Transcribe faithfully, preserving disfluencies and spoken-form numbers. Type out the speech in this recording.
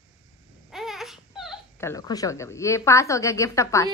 चलो खुश हो गया, ये पास हो गया, गिफ्ट अब पास।